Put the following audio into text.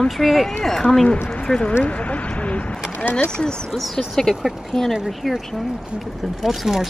Tree coming through the roof. And then this is, let's just take a quick pan over here, John. We can get the Baltimore.